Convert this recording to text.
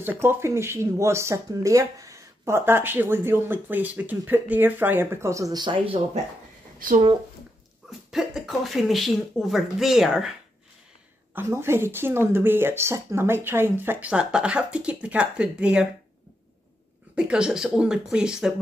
The coffee machine was sitting there, but that's really the only place we can put the air fryer because of the size of it. So put the coffee machine over there. I'm not very keen on the way it's sitting. I might try and fix that, but I have to keep the cat food there because it's the only place that